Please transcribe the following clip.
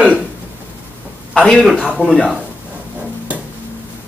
아래 위를 다 보느냐?